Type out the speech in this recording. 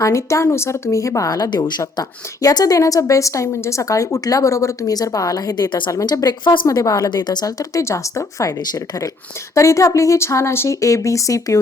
आणि त्यानुसार तुम्ही हे बाळाला देऊ शकता. याचं देण्याचा बेस्ट टाईम म्हणजे सकाळी उठल्याबरोबर तुम्ही जर बाळाला हे देत असाल, म्हणजे ब्रेकफास्टमध्ये बाळाला देत असाल तर ते जास्त फायदेशीर ठरेल. तर इथे आपली ही छान अशी ABC.